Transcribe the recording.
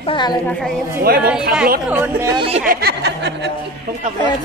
ป้าเลยนะคะ FC โอ้ยผมขับรถ แล้วนะคะ ผมขับรถ